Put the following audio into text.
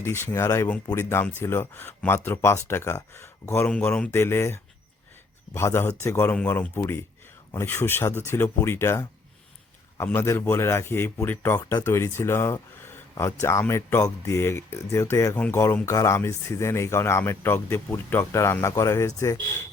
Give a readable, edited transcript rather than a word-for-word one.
সিঙ্গারা এবং পুরির দাম ছিল মাত্র 5 টাকা। গরম গরম তেলে ভাজা হচ্ছে গরম গরম পুরি। অনেক সুস্বাদু ছিল পুরিটা। আপনাদের বলে রাখি, এই পুরীর টকটা তৈরি ছিল হচ্ছে আমের টক দিয়ে। যেহেতু এখন গরমকাল, আমের সিজন, এই কারণে আমের টক দিয়ে পুরীর টকটা রান্না করা হয়েছে।